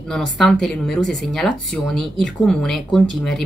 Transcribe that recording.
Nonostante le numerose segnalazioni, il comune continua a